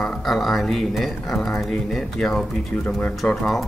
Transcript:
Li လေးနဲ့ li လေးနဲ့ဒီဟာကို BTO တမန် drop down.